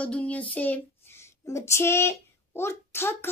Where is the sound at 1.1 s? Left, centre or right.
Left.